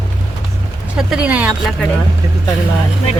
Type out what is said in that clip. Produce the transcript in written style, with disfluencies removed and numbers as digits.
छत्री नाही आपल्याकडे. किती चांगला आहे.